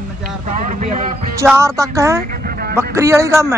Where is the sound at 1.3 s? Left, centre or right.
Centre.